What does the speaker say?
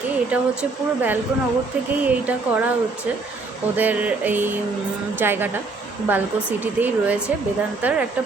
এটা হচ্ছে পুরো বালকোনগর থেকেই এইটা করা হচ্ছে। ওদের এই জায়গাটা বালকো সিটিতেই রয়েছে। বেদান্তার একটা।